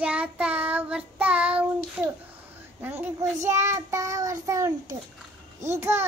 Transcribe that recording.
ಆಗ್ತಾ ಬರ್ತಾ ಉಂಟು, ನನಗೆ ಖುಷಿ ಆಗ್ತಾ ಬರ್ತಾ ಉಂಟು. ಈಗ.